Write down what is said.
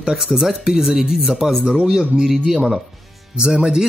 Так сказать, перезарядить запас здоровья в мире демонов. Взаимодействие.